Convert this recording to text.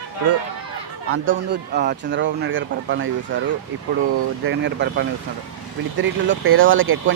ఇప్పుడు అంతకుముందు చంద్రబాబు నాయుడు గారి పరిపాలన చూశారు, ఇప్పుడు జగన్ గారి పరిపాలన చూస్తున్నారు. వీళ్ళిద్దరిట్లో పేదవాళ్ళకి ఎక్కువ.